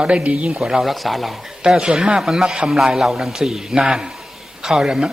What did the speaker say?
ได้ดียิ่งกว่าเรารักษาเรา แต่ส่วนมากมันมักทำลายเรานั่นสี่นานเข้า